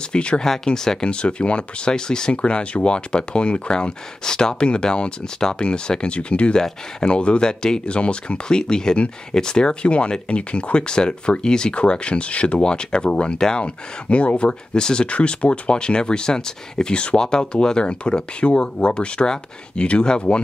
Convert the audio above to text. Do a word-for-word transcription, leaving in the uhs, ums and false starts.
Feature hacking seconds, so if you want to precisely synchronize your watch by pulling the crown, stopping the balance, and stopping the seconds, you can do that. And although that date is almost completely hidden, it's there if you want it, and you can quick set it for easy corrections should the watch ever run down. Moreover, this is a true sports watch in every sense. If you swap out the leather and put a pure rubber strap, you do have one